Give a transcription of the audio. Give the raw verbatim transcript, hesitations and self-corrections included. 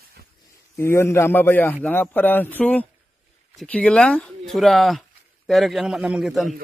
Ion rama baya Rangapara through Tikrikilla Tura direct yang mat namang gitan.